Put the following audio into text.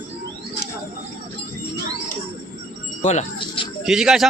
बोला. हिची काय सांग?